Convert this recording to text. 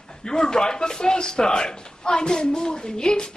You were right the first time. I know more than you.